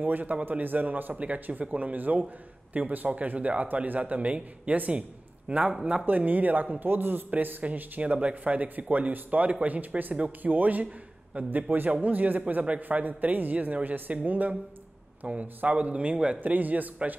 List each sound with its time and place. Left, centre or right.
0.0 s a woman's voice: right
4.0 s speech: right
6.0 s a woman's voice: right
7.2 s a woman's voice: right
8.2 s a man's voice: right
15.2 s speech: right
16.3 s a woman's voice: right